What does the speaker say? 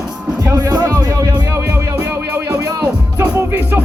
Yo, yo, yo, yo, yo, yo, yo, yo, yo, yo, yo, yo. Co mówisz o